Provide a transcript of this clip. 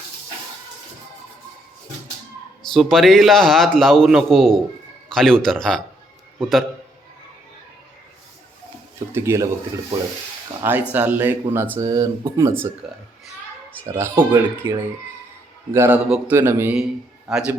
सुपारीला हात लावू नको, खाली उतर. हा उतर. ते गेलं बघ तिकडे पळत. काय चाललंय कुणाचं आणि कुणाचं काय, सर अवघड खेळ आहे. घरात बघतोय ना मी आज.